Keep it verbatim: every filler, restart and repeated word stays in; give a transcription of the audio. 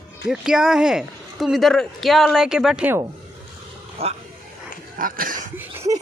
ये क्या है? तुम इधर क्या लेके बैठे हो?